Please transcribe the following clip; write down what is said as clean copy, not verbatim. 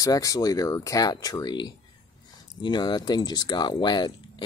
Especially their cat tree. You know, that thing just got wet.